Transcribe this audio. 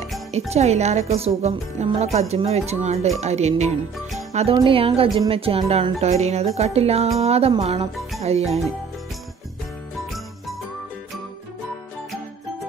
ഇച്ച അയിലാരൊക്കെ സുഖം നമ്മളെ കജ്ജുമ്മ വെച്ചുങ്ങാണ്ട് അരി തന്നെയാണ്. അതുകൊണ്ട് ഞാൻ കജ്ജുമ്മ വെച്ചുകൊണ്ടാണ് കേട്ടോ അരിയണത്. കട്ടില്ലാതെ വേണം അരിയാൻ.